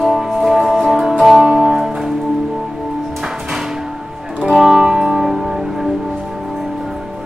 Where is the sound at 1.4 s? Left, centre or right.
Centre.